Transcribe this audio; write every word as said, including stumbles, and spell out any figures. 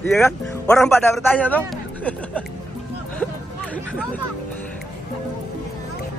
Iya kan? Orang pada bertanya toh.